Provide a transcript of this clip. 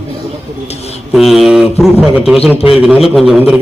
Proof பார்க்கறதுக்கோசரம் போயிருக்கனால கொஞ்சம் வந்திருக்கு.